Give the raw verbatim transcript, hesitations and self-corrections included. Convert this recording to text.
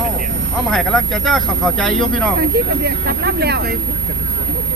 เอามาให้กำลังใจจ้าเขาเข้าใจอยู่พี่น้อง ที่กระเบียดกลับน้ำแล้ว